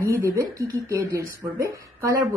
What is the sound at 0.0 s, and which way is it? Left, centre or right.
Speech, right.